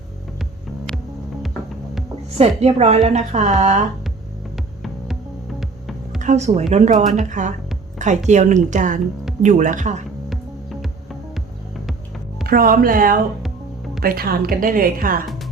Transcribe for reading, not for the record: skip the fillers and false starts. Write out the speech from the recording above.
เสร็จเรียบร้อยแล้วนะคะ ข้าวสวยร้อนๆนะคะ ไข่เจียว1จานอยู่แล้วค่ะ พร้อมแล้วไปทานกันได้เลยค่ะ